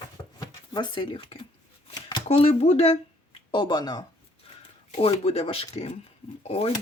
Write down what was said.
Василівки. Коли буде, обана. Ой, буде важким. Ой,